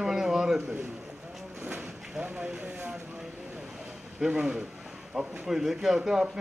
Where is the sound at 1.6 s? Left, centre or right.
Right.